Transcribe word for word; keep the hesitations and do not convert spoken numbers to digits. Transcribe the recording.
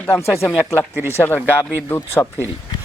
দাম চাইছি আমি এক লাখ তিরিশ হাজার, গাবি দুধ সব ফ্রি।